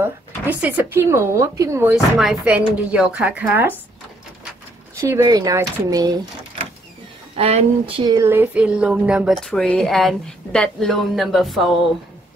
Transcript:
This is a Pimu. Pimu is my friend in the yoga class. She very nice to me. And she live in room number 3 and that room number 4.